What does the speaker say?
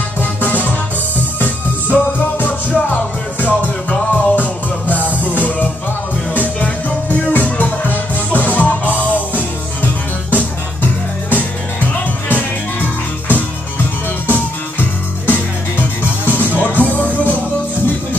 Suck on my chocolates off the balls, a pack full of vitamins and confusion. Suck on my balls. A quarter cup of sweet.